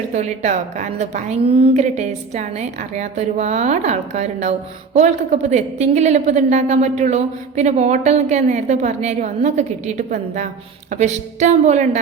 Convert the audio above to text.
എടുത്തോളിട്ടോ. കാരണം ഇത് ഭയങ്കര ടേസ്റ്റാണ്. അറിയാത്ത ഒരുപാട് ആൾക്കാരുണ്ടാവും. ഓൾക്കൊക്കെ ഇപ്പോൾ ഇത് എത്തിയെങ്കിലല്ലേ ഇപ്പോൾ ഇത് ഉണ്ടാക്കാൻ പറ്റുള്ളൂ. പിന്നെ ഹോട്ടലിനൊക്കെ നേരത്തെ പറഞ്ഞാലും അന്നൊക്കെ കിട്ടിയിട്ട് ഇപ്പോൾ എന്താ, അപ്പോൾ ഇഷ്ടം പോലെ.